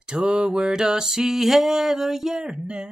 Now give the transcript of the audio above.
Toward us he ever yearneth.